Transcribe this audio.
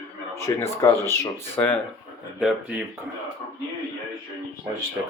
Що й не скажеш, що це йде плівка. Бачите, як.